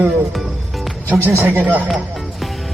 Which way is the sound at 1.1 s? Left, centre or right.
Right.